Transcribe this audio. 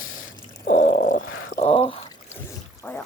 Oh oh.